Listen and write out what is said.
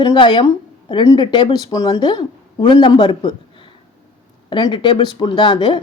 பெருங்காயம் 2 table spoon வந்து உளுந்தம்பருப்பு 2 டேபிள் ஸ்பூன் தான் அது.